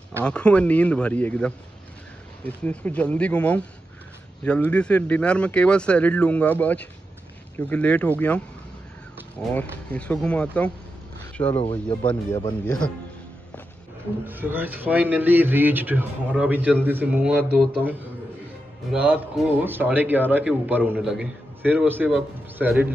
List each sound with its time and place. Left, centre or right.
0.2 s speech: centre
9.4 s speech: centre
11.4 s a man's voice: centre
14.2 s speech: centre